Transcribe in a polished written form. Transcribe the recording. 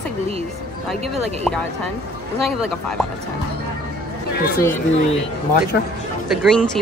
Like Lee's. I give it like an 8 out of 10. I'm gonna give it like a 5 out of 10. This is the matcha. The green tea.